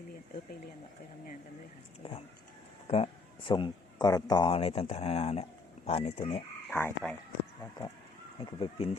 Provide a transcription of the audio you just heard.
เรียนไปเรียนแบบไปทำงานกันด้วยค่ะ ครับ ก็ส่งกรตอะไรต่างๆนานาเนี่ยผ่านในตัวเนี้ยถ่ายไป แล้วก็ให้เขาไปปริ้น